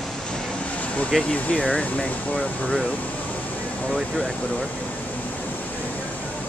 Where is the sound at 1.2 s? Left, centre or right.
Left.